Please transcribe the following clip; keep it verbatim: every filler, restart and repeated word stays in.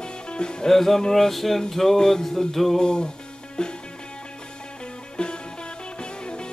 As I'm rushing towards the door.